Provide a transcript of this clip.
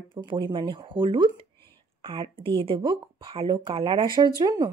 অল্প পরিমাণে হলুদ, আর দিয়ে দেব ভালো কালার আসার জন্য।